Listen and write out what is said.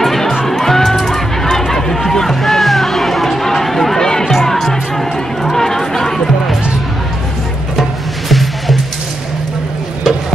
Al principio del palacio.